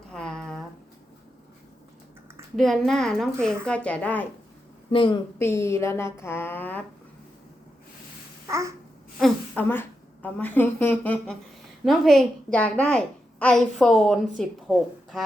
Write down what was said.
ครับ เดือนหน้าน้องเพลงก็จะได้1 ปีแล้วนะครับ เอามา เอามา น้องเพลงอยากได้ iPhone 16 ครับ